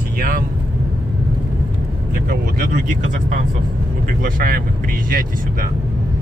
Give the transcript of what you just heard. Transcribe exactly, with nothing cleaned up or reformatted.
Россиян, для кого? Для других казахстанцев. Мы приглашаем их, приезжайте сюда.